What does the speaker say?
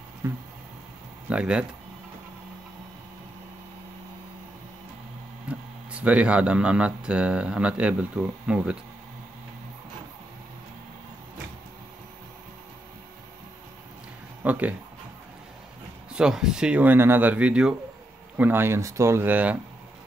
Like that. It's very hard. I'm not able to move it. Okay, so see you in another video when I install the